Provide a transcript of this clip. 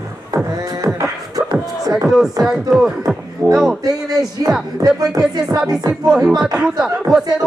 É. Certo, certo. Não tem energia, depois que cê sabe se for rima truta, você não.